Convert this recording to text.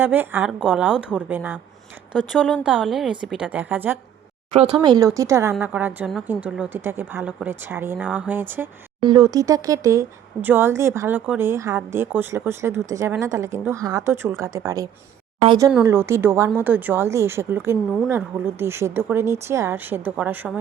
যাবে আর গলাও ধরবে না। তো চলুন তাহলে রেসিপিটা দেখা যাক। প্রথমেই লতিটা রান্না করার জন্য কিন্তু লতিটাকে ভালো করে ছাড়িয়ে নেওয়া হয়েছে। লতিটা কেটে জল দিয়ে ভালো করে হাত দিয়ে কষলে কষলে ধুতে যাবে না, তাহলে কিন্তু হাতও চুলকাতে পারে। তাই জন্য লতি ডোবার মতো জল দিয়ে সেগুলোকে নুন আর হলুদ দিয়ে সেদ্ধ করে নিচ্ছি। আর সেদ্ধ করার সময়